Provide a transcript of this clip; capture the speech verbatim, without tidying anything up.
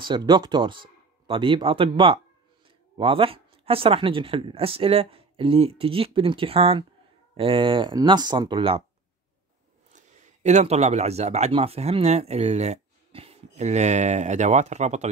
يصير doctors، طبيب، أطباء. واضح؟ هسه راح نجي نحل الأسئلة اللي تجيك بالامتحان آه نصا طلاب. إذا طلاب الأعزاء، بعد ما فهمنا الأدوات الربط.